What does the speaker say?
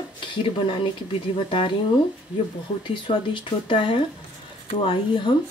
खीर बनाने की विधि बता रही हूँ। ये बहुत ही स्वादिष्ट होता है। तो आइए हम।